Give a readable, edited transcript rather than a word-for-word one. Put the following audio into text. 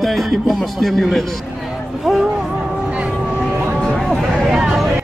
Thank you for my stimulus.